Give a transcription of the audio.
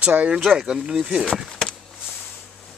Tire and jack underneath here.